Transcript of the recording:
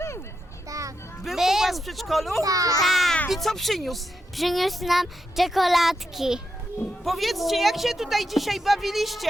Tak. Był u was w przedszkolu? Tak. I co przyniósł? Przyniósł nam czekoladki. Powiedzcie, jak się tutaj dzisiaj bawiliście?